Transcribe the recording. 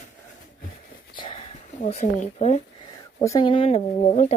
자, 오승이 이불. 오승이는 맨날 뭐 먹을 때.